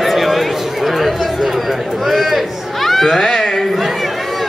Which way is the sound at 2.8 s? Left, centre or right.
Centre.